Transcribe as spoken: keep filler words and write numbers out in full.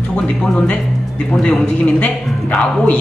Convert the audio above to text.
저건 닛폰도인데? 닛폰도의 움직임인데? 라고.